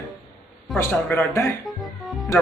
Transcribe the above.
Bus stand मेरा अड्डा है।